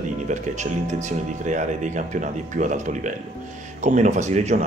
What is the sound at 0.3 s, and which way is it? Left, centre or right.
Speech, right.